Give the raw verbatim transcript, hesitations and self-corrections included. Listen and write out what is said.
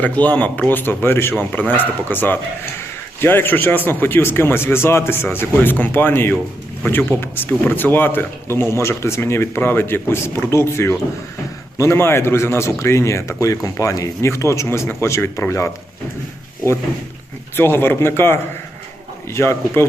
Реклама, просто вирішив вам принести, показати. Я, якщо чесно, хотів з кимось зв'язатися, з якоюсь компанією, хотів співпрацювати, думав, може, хтось мені відправить якусь продукцію. Ну немає, друзі, в нас в Україні такої компанії. Ніхто чомусь не хоче відправляти. От цього виробника я купив.